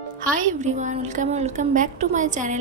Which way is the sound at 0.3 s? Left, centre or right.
Right.